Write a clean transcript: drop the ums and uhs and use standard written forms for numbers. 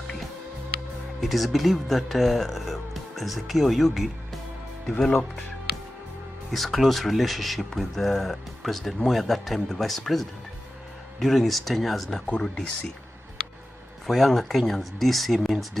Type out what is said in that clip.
It is believed that Hezekiah Oyugi developed his close relationship with President Moi, at that time the Vice President, during his tenure as Nakuru DC. For younger Kenyans, DC means